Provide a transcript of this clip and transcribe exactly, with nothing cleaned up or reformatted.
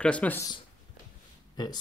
Christmas. It's